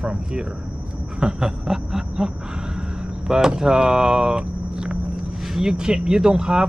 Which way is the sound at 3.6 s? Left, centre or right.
Right.